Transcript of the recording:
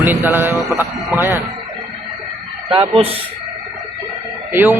Talaga yung magpatakbo mga yan. Tapos, yung